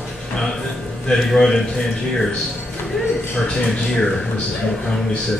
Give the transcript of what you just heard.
That he wrote in Tangiers, or Tangier, as is more commonly said.